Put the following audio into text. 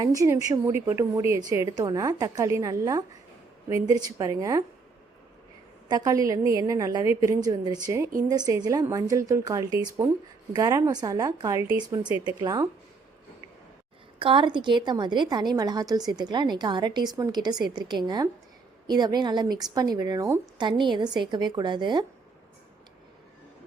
5 நிமிஷம் மூடி போட்டு மூடி வச்சு எடுத்தோன்னா தக்காளி நல்லா வெந்துருச்சு பாருங்கள். தக்காளியிலேருந்து எண்ணெய் நல்லாவே பிரிஞ்சு வந்துருச்சு. இந்த ஸ்டேஜில் மஞ்சள் தூள் 1/4 டீஸ்பூன், கரம் மசாலா 1/4 டீஸ்பூன் சேர்த்துக்கலாம். காரத்துக்கு ஏற்ற மாதிரி தனி மிளகாத்தூள் சேர்த்துக்கலாம். இன்றைக்கி அரை டீஸ்பூன் கிட்டே சேர்த்துருக்கேங்க. இது அப்படியே நல்லா மிக்ஸ் பண்ணி விடணும். தண்ணி எதுவும் சேர்க்கவே கூடாது.